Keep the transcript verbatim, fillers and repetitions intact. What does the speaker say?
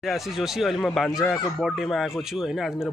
आशिष जोशी। अहिले म भान्जाको बर्थडेमा आएको छु होइन। आज मेरो।